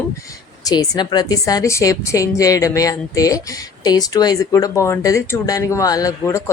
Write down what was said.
చేసిన ప్రతిసారి shape change చేయడమే అంతే. టేస్ట్ వైజ్ కూడా బాగుంటుంది, చూడడానికి వాళ్ళకు కూడా.